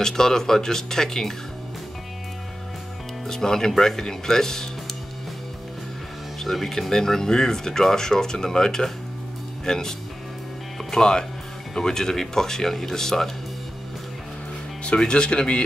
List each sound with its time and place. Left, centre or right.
0.0 s speech: centre
3.3 s speech: centre
6.4 s speech: centre
15.0 s speech: left